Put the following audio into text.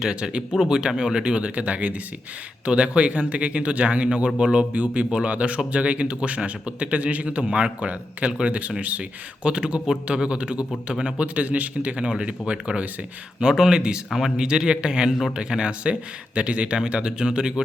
Literature, এই পুরো বইটা আমি অলরেডি ওদেরকে দাগিয়ে দিছি। তো দেখো, এখান থেকে কিন্তু জাহাঙ্গীরনগর বলো, বিইউপি বলো, আদার সব জায়গায় কিন্তু কোশ্চেন আসে। প্রত্যেকটা জিনিসই কিন্তু মার্ক করা, খেয়াল করে দেখছো নিশ্চয়ই, কতটুকু পড়তে হবে, কতটুকু পড়তে হবে না, প্রতিটা জিনিস কিন্তু এখানে অলরেডি প্রোভাইড করা হয়েছে। Not only this, আমার নিজেরই একটা হ্যান্ড নোট এখানে আছে, that is এটা আমি তাদের জন্য তৈরি।